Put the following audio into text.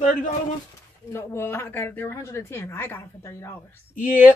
$30 ones? No, well, I got it. They were 110. I got it for $30. Yeah.